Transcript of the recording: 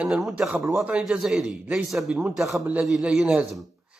المنتخب الوطني الجزائري ليس بالمنتخب الذي لا ينهزم.